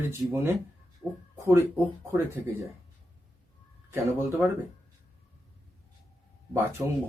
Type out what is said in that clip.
জীবনে অক্ষরে অক্ষরে থেকে যায়। কেন বলতে পারবে? বাচন।